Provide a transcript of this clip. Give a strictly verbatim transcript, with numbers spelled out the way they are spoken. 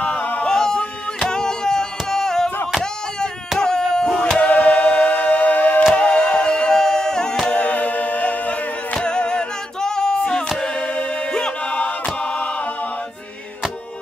Oh, yeah, yeah, yeah, yeah, yeah.